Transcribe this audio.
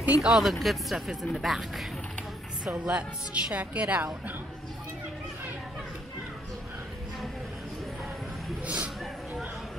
I think all the good stuff is in the back. So let's check it out.